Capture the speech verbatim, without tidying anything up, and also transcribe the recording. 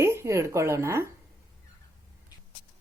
ಹಿಡ್ಕೊಳ್ಳೋಣ.